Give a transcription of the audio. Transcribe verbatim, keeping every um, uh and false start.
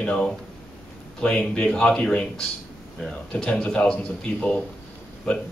You know, playing big hockey rinks Yeah. to tens of thousands of people, but.